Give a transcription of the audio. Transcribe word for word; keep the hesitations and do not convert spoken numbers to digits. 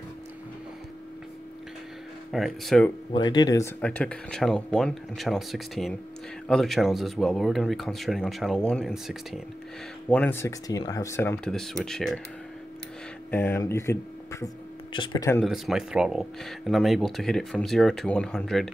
Alright, so what I did is I took channel one and channel sixteen, other channels as well, but we're gonna be concentrating on channel one and sixteen. one and sixteen, I have set them to this switch here. And you could pr- just pretend that it's my throttle, and I'm able to hit it from zero to one hundred.